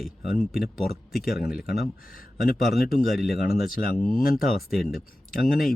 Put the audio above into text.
അവൻ പിന്നെ പുറത്തേക്ക് ഇറങ്ങണില്ല. കാരണം അവന് പറഞ്ഞിട്ടും കാര്യമില്ല. കാരണം എന്താ വെച്ചാൽ അങ്ങനത്തെ അവസ്ഥയുണ്ട്. അങ്ങനെ.